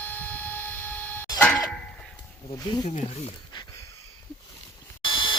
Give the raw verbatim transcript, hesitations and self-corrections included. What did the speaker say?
Робити не гріх.